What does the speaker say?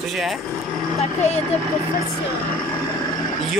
Cože? Také jede profesionál. Jo.